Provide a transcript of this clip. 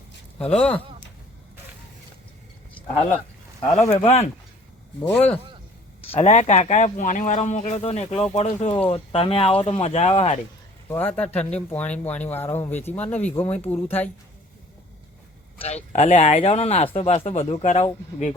Hello. હાલો હાલો ભાઈબંધ. બોલ. અલ્યા, કાકાએ પાણી વાળો મોકલ્યો તો ને એકલો પડું છું, તમે આવો તો મજા આવે હારી. તો આ તાર ઠંડીમાં પાણી પાણી વાળો હું વેચી માર ને, વીઘો માં પૂરું થાય. અલે, આવી જાવ ને, નાસ્તો બાસ્તો બધું કરાવું.